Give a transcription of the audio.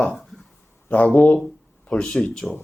라고 볼 수 있죠.